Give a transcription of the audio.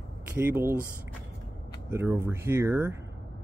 Cables that are over here.